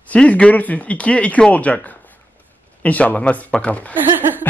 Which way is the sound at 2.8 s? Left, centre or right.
Left.